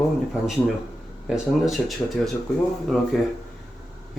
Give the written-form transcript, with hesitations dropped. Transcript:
반신욕에서 이제 설치가 되어졌고요. 이렇게.